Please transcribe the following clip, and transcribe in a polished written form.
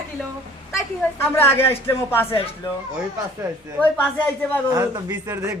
দিল তাই কি হয়েছে? আমরা আগে আসলাম, ও পাশে আসলো। ওই পাশে আসছে। ওই পাশে আইছে পাগল। তো বিচের দিকে।